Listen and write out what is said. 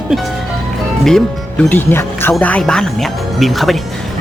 บีมดูดิเนี่ยเข้าได้บ้านหลังเนี้ยบีมเข้าไปดิ